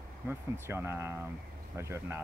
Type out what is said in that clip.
Come funziona la giornata?